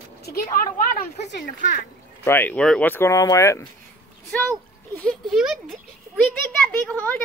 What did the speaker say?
To get all the water and put it in the pond. Right. What's going on, Wyatt? So we dig that big hole.